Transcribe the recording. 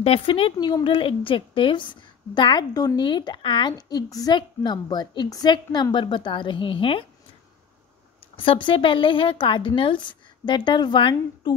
Definite numeral adjectives that denote an exact number, exact number बता रहे हैं। सबसे पहले है cardinals that are 1, 2,